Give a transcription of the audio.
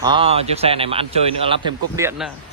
Chiếc xe này mà ăn chơi nữa, lắp thêm cốp điện nữa.